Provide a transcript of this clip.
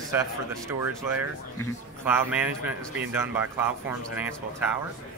Ceph for the storage layer. Mm-hmm. Cloud management is being done by CloudForms and Ansible Tower.